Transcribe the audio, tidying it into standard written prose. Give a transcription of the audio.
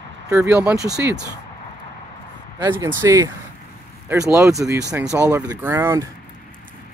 to reveal a bunch of seeds. As you can see, there's loads of these things all over the ground.